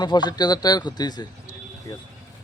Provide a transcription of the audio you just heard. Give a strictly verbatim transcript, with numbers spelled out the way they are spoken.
পঁয়ষট্টি হাজার টাকার ক্ষতি হয়েছে। ঠিক আছে।